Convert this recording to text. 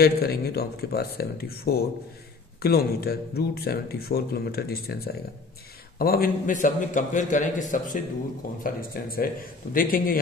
Add करेंगे तो आपके पास 74 kilometre, root 74 kilometre distance आएगा। अब आप इनमें सब में कंपेयर करें कि सबसे दूर कौन सा डिस्टेंस है, तो देखेंगे।